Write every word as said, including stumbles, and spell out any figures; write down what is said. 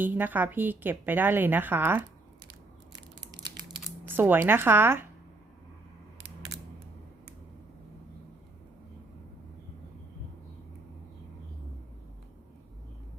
นะคะ พี่เก็บไปได้เลยนะคะ สวยนะคะ